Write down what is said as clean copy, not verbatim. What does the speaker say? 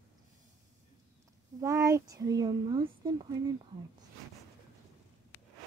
Right to your most important part.